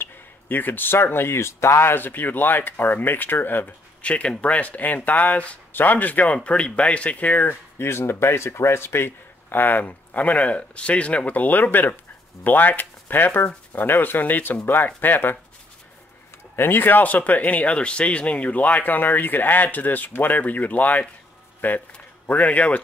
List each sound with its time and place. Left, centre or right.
0.0 s a sound: left
1.0 s speech: left
4.0 s speech: left
16.5 s speech: left